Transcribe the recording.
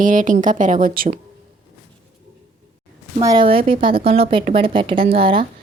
Rate ఇంకా పెరగొచ్చు. మరోవైపు ఈ పథకంలో పెట్టుబడి పెట్టడం ద్వారా.